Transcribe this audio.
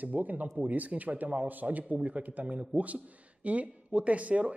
Então por isso que a gente vai ter uma aula só de público aqui também no curso. E o terceiro